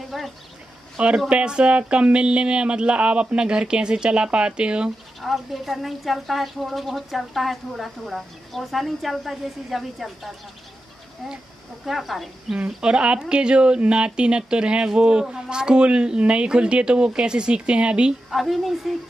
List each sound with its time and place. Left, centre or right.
0.1 s a sound: centre
0.9 s speech: right
5.2 s speech: centre
11.8 s speech: centre
12.6 s speech: right
18.3 s speech: centre